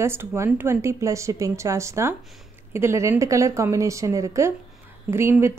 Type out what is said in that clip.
Just 120 plus shipping charge தான். இதில் ரெண்டு கலர் காம்பினேஷன் இருக்குது. Green with